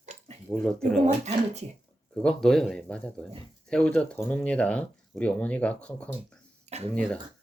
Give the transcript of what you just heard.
뭘 넣더라? 이거만 다 넣지. 그거 넣어요. 네, 맞아 넣어요. 새우젓 더 넣습니다. 우리 어머니가 컹컹 넣습니다.